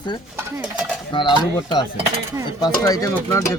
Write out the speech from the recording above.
আপনার আলু ভর্তা আছে। এই পাঁচটা আইটেম আপনার যে।